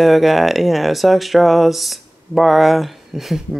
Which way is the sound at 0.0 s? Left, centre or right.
Centre.